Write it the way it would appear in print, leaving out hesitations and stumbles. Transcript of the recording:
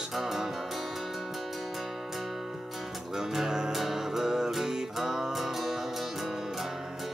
Hull. We'll never leave Hull alive.